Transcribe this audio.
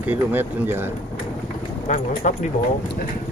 Km trên giờ. Đang vận tốc đi bộ.